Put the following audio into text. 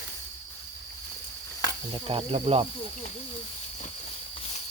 บรรยากาศรอบๆ